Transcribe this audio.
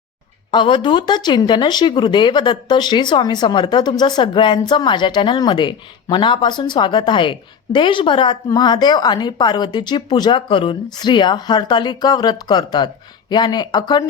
अवधूत चिंतन श्री गुरुदेव दत्त श्री स्वामी समर्थ. तुमचं सगळ्यांचं माझ्या चॅनलमध्ये मनापासून स्वागत आहे. देशभरात महादेव आणि पार्वतीची पूजा करून स्त्रिया हरतालिका व्रत करतात. याने अखंड.